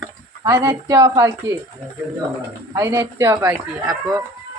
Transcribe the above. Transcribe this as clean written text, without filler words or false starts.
ആ നെറ്റ് ഓഫാക്കി, അത് നെറ്റ് ഓഫാക്കി. അപ്പോൾ.